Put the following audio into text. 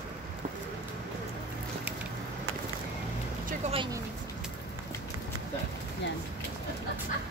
Picture ko kay Nini. Yan.